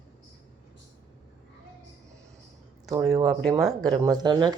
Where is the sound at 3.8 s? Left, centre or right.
Centre.